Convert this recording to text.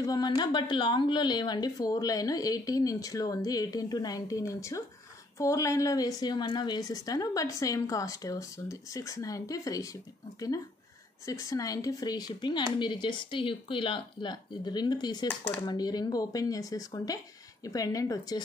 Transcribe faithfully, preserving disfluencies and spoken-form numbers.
ఇవ్వమన్నా but లాంగ్లో లేవండి. Four line eighteen ఇంచ్లో ఉంది, eighteen to nineteen inch. Four లైన్లో వేసి ఇవ్వమన్నా వేసిస్తాను, బట్ సేమ్ కాస్టే వస్తుంది, six ninety free shipping. ఓకేనా, six ninety free shipping. And మీరు జస్ట్ హుక్ ఇలా ఇలా ఇది రింగ్ తీసేసుకోవటం అండి. ఈ రింగ్ ఓపెన్ చేసేసుకుంటే ఈ పెండెంట్ వచ్చేస్తుంది.